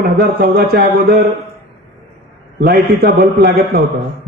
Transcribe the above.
2014च्या अगोदर लाईटीचा बल्ब लागत नव्हता.